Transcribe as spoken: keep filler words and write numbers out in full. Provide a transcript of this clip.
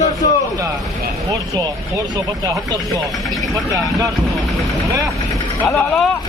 પચાસ, સોળસો, સોળસો પચાસ, સત્તરસો પચાસ, અઢારસો. હવે. હાલો હાલો.